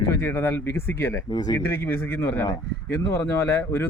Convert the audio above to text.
വെച്ചിട്ടാൽ വികസിക്കുകയല്ലേ, ഇഡ്ഡലിക്ക് വികസിക്കുന്നു പറഞ്ഞാലേ എന്ന് പറഞ്ഞ പോലെ ഒരു.